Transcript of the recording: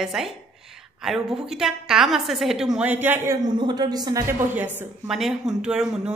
যায় আৰু বহুকেইটা কাম আছে, যিহেতু মই এতিয়া এই মুনুহঁতৰ বিচনাতে বহি আছোঁ, মানে সোণটো আৰু মুনু।